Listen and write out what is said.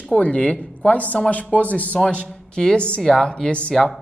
Escolher quais são as posições que esse A e esse A